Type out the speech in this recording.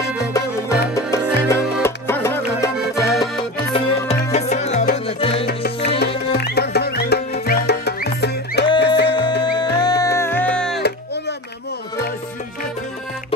(no speech)